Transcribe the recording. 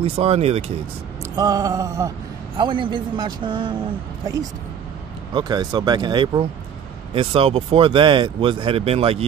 Saw any of the kids? I went and visited my children for Easter. Okay, so back in April? And so before that, had it been like